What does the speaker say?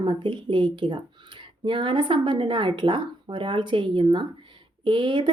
ത്തിൽ ലയിക്കുക. ജ്ഞാനസമ്പന്നനായിട്ടുള്ള ഒരാൾ ചെയ്യുന്ന ഏത്